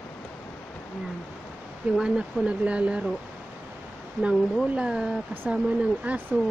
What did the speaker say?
Ayan. Yung anak ko naglalaro ng bola kasama ng aso.